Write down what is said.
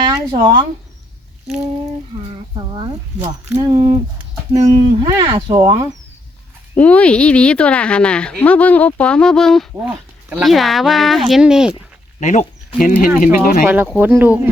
2 152 บ่1152 อุ้ยอีหลีตัวละหั่นน่ะมาเบิ่งโอปอมาเบิ่ง โอ้กำลัง อีหลาว่าเห็นเลข ไหนลูกเห็นเป็นตัวไหน ขอยละคนดู